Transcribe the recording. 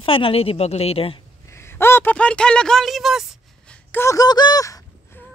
Find a ladybug later. Oh, Papa and Tyler gonna leave us. Go, go, go.